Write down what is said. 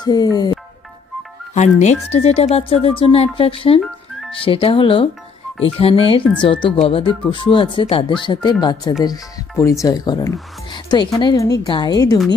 আর next যেটা বাচ্চাদের জন্য অ্যাট্রাকশন, সেটা হলো এখানের যত গবাদি পশু আছে তাদের সাথে বাচ্চাদের পরিচয় করানো। তো এখানের উনি গাইড, উনি।